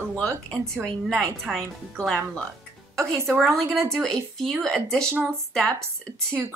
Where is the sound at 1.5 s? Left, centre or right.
Centre.